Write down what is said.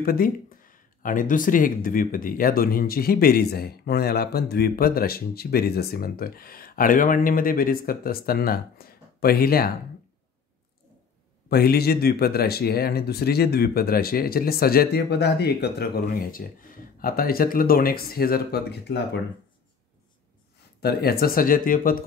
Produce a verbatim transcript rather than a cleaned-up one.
द्विपदी आणि दुसरी एक द्विपदी, या दोन्हींचीही बेरीज आहे, म्हणून याला आपण द्विपद राशींची बेरीज असे म्हणतोय. आडव्या मांडणीमध्ये बेरीज करत असताना पहिल्या पहिली जी द्विपद राशी आहे आणि दुसरी जी द्विपद राशी आहे याच्यातले सजातीय पद आधी एकत्र करून घ्यायचे. आता याच्यातलं दोन एक्स हे जर पद घेतलं आपण तर याचं सजातीय पद.